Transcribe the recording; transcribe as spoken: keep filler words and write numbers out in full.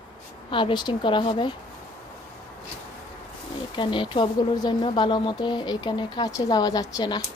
Harvesting করা হবে। এখানে টবগুলোর জন্য ভালো মতো এখানে কাছে যাওয়া যাচ্ছে না।